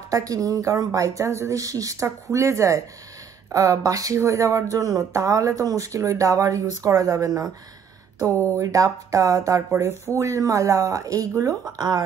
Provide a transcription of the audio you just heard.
কিনিনি, কারণ by chance যদি শীষটা খুলে যায় বাসি হয়ে যাওয়ার জন্য, তাহলে তো মুশকিল, ওই ডাব আর ইউজ করা যাবে না। তো ওই ডাবটা, তারপরে ফুল মালা, এইগুলো। আর